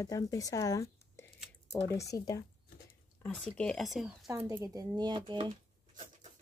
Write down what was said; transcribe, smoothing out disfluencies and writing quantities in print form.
Tan pesada, pobrecita. Así que hace bastante que tenía que.